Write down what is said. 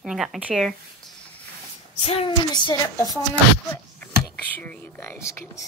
And I got my chair. So I'm going to set up the phone real quick. Make sure you guys can